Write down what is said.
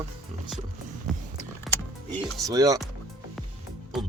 Все. І своя.